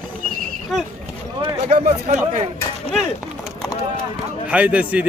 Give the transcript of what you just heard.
ما تخلقي. حيد سيدي.